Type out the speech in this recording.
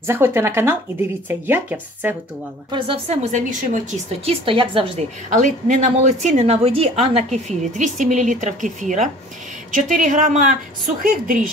Заходьте на канал і дивіться, як я все це готувала. Перш за все ми замішуємо тісто. Тісто, як завжди, але не на молоці, не на воді, а на кефірі. 200 мл кефіра, 4 грама сухих дріжджів.